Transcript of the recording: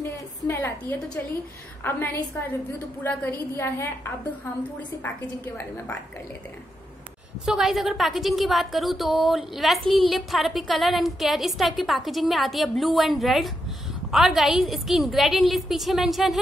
Smell आती है। तो चलिए अब मैंने इसका रिव्यू तो पूरा कर ही दिया है, अब हम थोड़ी सी पैकेजिंग के बारे में बात कर लेते हैं। सो गाइज अगर पैकेजिंग की बात करूँ तो Vaseline lip therapy colour and care इस टाइप की पैकेजिंग में आती है, blue and red. और गाइज इसकी इंग्रेडिएंट लिस्ट पीछे मेंशन है।